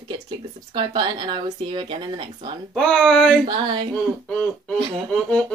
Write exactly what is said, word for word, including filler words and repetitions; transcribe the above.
Forget to click the subscribe button, and I will see you again in the next one. Bye! Bye. Mm, mm, mm, mm, mm, mm.